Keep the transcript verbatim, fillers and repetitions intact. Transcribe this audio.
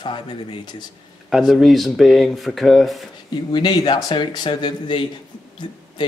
Five millimeters. And the reason being for kerf? We need that so, so that the, the,